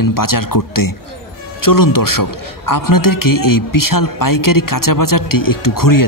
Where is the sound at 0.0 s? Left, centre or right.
Left.